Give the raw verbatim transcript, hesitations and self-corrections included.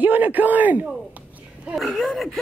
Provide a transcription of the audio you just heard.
Unicorn! No. Unicorn!